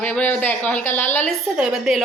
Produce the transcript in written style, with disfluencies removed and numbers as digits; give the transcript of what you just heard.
এবারে দেখো হালকা লাল লাল এসছে তো, এবার দে।